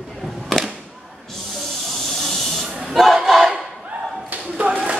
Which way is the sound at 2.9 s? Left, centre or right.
Centre.